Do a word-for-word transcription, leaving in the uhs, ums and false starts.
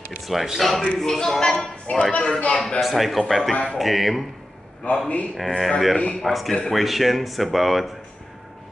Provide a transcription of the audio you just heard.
It's like um, Something goes wrong or like turns out badly, psychopathic it's not my fault. Game, Not me. And they're asking questions about.